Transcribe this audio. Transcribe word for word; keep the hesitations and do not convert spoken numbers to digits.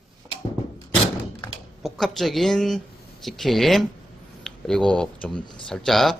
복합적인 찍힘, 그리고 좀 살짝.